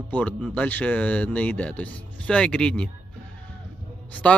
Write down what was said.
Упор, далі не йде. Тобто все як рідні. Став.